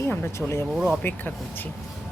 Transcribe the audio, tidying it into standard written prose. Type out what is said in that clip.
আমরা চলে যাবো, ওর অপেক্ষা করছি।